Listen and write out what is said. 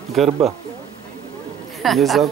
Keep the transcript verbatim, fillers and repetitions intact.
Гърба. Не зад.